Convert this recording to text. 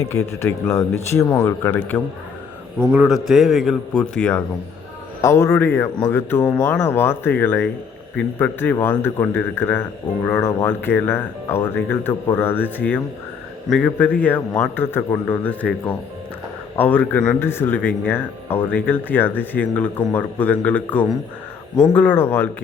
கேட்டுட்ருக்கீங்களோ அது நிச்சயமாக உங்களுக்கு கிடைக்கும். உங்களோட தேவைகள் பூர்த்தியாகும். அவருடைய மகத்துவமான வார்த்தைகளை பின்பற்றி வாழ்ந்து கொண்டிருக்கிற உங்களோட வாழ்க்கையில் அவர் நிகழ்த்த போகிற அதிசயம் மிகப்பெரிய மாற்றத்தை கொண்டு வந்து சேர்க்கும். அவருக்கு நன்றி சொல்லுவீங்க. அவர் நிகழ்த்திய அதிசயங்களுக்கும் அற்புதங்களுக்கும் உங்களோட வாழ்க்கை.